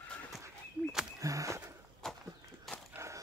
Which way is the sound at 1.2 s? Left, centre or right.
Right.